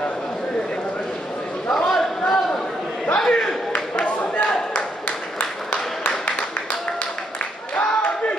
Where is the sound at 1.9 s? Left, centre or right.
Centre.